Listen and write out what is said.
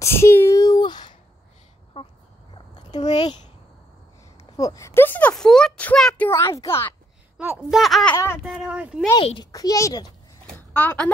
2, 3, 4. This is the fourth tractor I've got. No, that I've made, created.